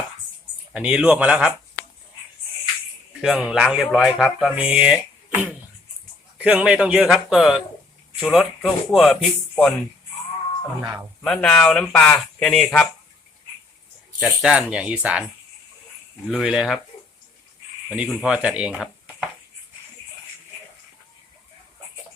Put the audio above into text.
อันนี้ลวกมาแล้วครับ เครื่องล้างเรียบร้อยครับ ก็มี เครื่องไม่ต้องเยอะครับ ก็ชูรสข้าวคั่วพริกป่น มะนาว มะนาวน้ำปลาแค่นี้ครับ จัดจ้านอย่างอีสาน ลุยเลยครับ วันนี้คุณพ่อจัดเองครับ